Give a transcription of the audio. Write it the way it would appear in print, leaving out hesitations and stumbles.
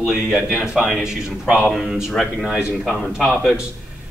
Identifying issues and problems, recognizing common topics.